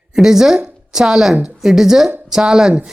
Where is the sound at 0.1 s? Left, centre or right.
Centre.